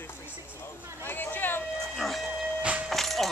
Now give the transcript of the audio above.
I get jump.